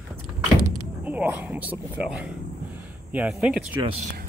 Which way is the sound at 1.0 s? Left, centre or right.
Centre.